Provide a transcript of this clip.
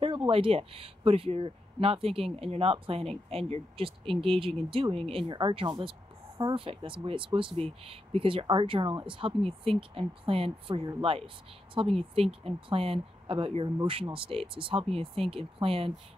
Terrible idea. But if you're not thinking and you're not planning and you're just engaging and doing in your art journal, that's perfect. That's the way it's supposed to be, because your art journal is helping you think and plan for your life. It's helping you think and plan about your emotional states. It's helping you think and plan